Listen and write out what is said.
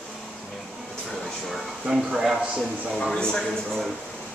I mean, it's really short. Gun crafts inside How many seconds was that?